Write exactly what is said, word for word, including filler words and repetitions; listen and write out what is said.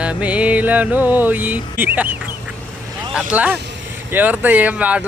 మేలనోయి. అట్లా ఎవరితో ఏం మాట్లా.